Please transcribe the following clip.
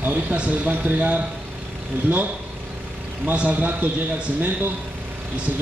Ahorita se les va a entregar el bloque, más al rato llega el cemento y seguimos.